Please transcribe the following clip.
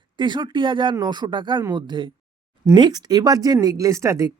63,900 টাকার মধ্যে। নেক্সট এবার যে নেকলেসটা দেখতে